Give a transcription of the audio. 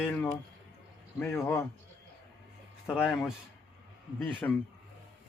Сильно. Ми його стараємось більшим.